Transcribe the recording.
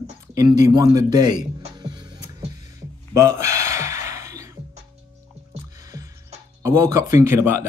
Indy won the day. But I woke up thinking about